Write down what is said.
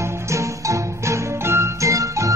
(no speech)